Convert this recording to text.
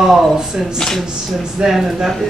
Since then, and that